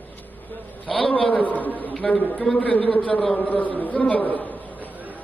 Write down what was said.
చాలా బాధ వేస్తుంది. ఇట్లాంటి ముఖ్యమంత్రి ఎందుకు వచ్చాడు ఆంధ్ర రాష్ట్రం? నిజంగా బాధ వేస్తుంది.